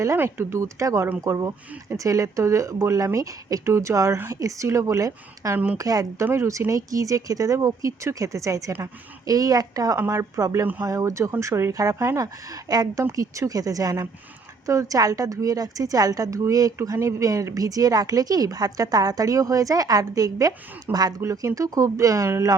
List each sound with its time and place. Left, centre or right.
0.0 s speech: right
6.2 s speech: right
10.0 s speech: right
13.0 s speech: right